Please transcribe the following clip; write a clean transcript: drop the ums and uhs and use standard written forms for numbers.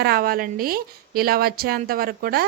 రావాలండి. ఇలా వచ్చేంత వరకు కూడా.